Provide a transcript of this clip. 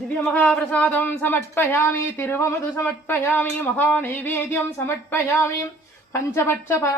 திவ்ய மகாபிரசாதம் சமர்ப்பயாமி. திருவமுது சமர்ப்பயாமி. மகா நைவேத்தியம் சமர்ப்பயாமி. பஞ்சபட்ச.